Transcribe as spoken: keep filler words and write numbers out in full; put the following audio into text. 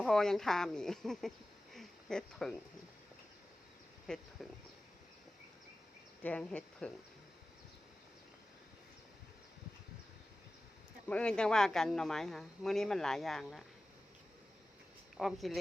พอยังทามอีก เห็ดผึ่ง เห็ดผึ่ง แกงเห็ดผึ่ง มื้ออื่นจังว่ากันหน่อไม้ค่ะมื้อนี้มันหลายอย่างละ อ้อมขี้เหล็ก